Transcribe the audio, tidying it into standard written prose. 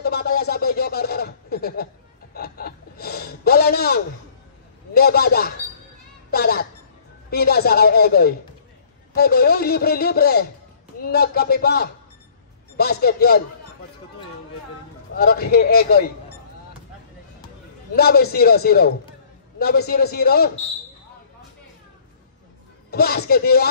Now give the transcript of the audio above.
Tumataya sa Medyo Carrera. Bola ng Nevada. Tarat. Pinasa kay Egoy. Egoy, uy, libre-libre. Nagkape pa. Basket yon. Para kay Egoy. Number 00. Number 00. Basket.